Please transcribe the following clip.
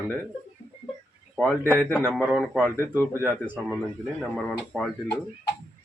Quality అయితే number 1 quality, తూర్పు జాతికి సంబంధించిన నెంబర్ 1 క్వాలిటీలు.